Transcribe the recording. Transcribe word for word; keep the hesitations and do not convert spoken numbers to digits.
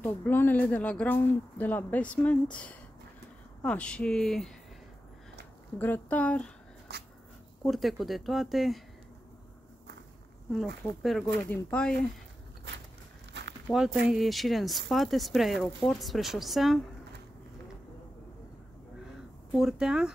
Obloanele de la ground, de la basement. A, și grătar, curte cu de toate, cu o pergolă din paie, o altă ieșire în spate spre aeroport, spre șosea, curtea.